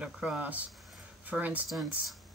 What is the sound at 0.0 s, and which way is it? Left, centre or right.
Speech, centre.